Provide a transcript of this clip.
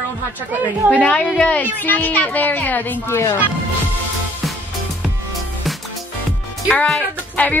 Own hot chocolate ready. But now you're good. See, there we go. Thank you. All right, everyone.